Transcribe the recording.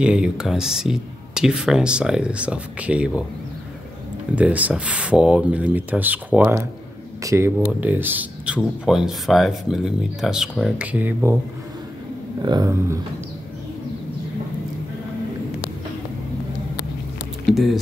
Here you can see different sizes of cable. There's a 4 millimeter square cable, there's 2.5 millimeter square cable, this.